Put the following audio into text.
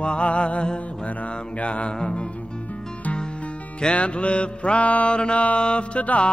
Why, when I'm gone, can't live proud enough to die.